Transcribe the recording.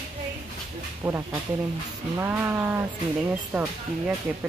Por acá tenemos más. Miren esta orquídea, qué